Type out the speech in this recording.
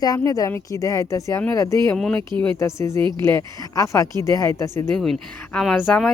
আপনাদের আমি কি দেখাইতাছি, আপনারা দেখে মনে কি হইতাছে যে এগুলা আফা কি দেখাইতাছে। দেখুন আমার জামাই।